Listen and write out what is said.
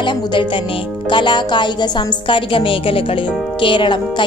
മുതൽ തന്നെ കലാ, കായിക, സാംസ്കാരിക മേഖലകളിലും കേരളം.